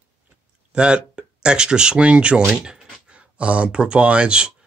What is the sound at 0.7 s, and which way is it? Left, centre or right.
Speech, centre.